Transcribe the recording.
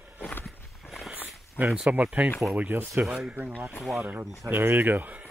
And somewhat painful, I would guess, too. Why you bring lots of water on these hikes. There you go.